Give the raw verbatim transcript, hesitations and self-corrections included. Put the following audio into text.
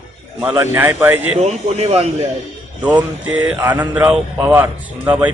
मला न्याय पाहिजे. डोम कोणी बांधले आहे? डोम ते आनंदराव पवार, सुंदाबाई.